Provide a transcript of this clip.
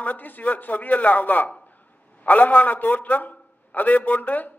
சவியல் அலா, அழகான தோற்றம், அதே போன்று.